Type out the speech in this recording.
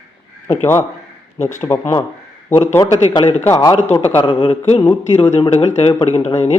ஓகேவா? நெக்ஸ்ட் பார்ப்போமா? ஒரு தோட்டத்தை களை எடுக்க 6 தோட்டக்காரர்களுக்கு 120 நிமிடங்கள் தேவைப்படுகின்றன எனில்.